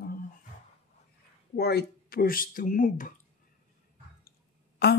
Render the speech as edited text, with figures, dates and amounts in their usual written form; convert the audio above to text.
White first to move. Ang